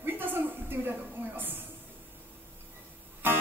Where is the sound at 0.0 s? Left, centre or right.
Right.